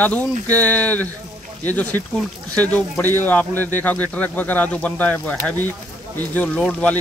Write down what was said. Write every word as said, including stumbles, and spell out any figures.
देहरादून के ये जो सिडकुल से जो बड़ी आपने देखा होगा ट्रक वगैरह जो बन रहा है, हैवी ये जो लोड वाली।